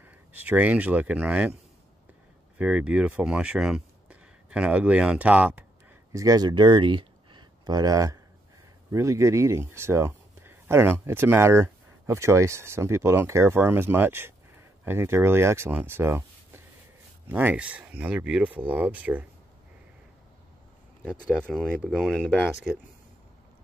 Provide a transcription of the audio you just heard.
Strange looking, right? Very beautiful mushroom. Kind of ugly on top. These guys are dirty, but really good eating. So, I don't know. It's a matter of choice. Some people don't care for them as much. I think they're really excellent. So, nice. Another beautiful lobster. That's definitely going in the basket.